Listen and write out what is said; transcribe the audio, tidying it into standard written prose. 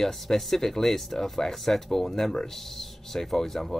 A specific list of acceptable numbers, say for example.